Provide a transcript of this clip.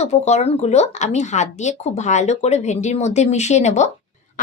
উপকরণগুলো আমি হাত দিয়ে খুব ভালো করে ভেন্ডির মধ্যে মিশিয়ে নেব।